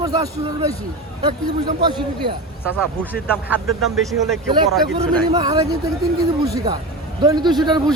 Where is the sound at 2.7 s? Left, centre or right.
Centre.